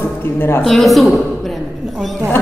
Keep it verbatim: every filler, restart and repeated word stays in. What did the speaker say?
Produktivne rasprave. To je o zub vremena. O, da.